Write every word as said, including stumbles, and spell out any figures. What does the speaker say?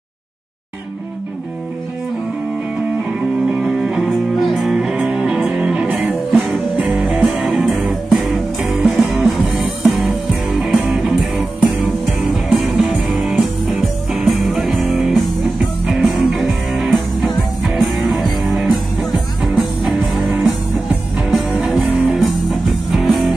(no speech)